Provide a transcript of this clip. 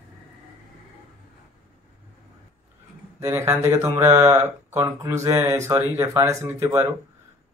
দেন এখান থেকে তোমরা conclusion, sorry, reference নিতে পারো।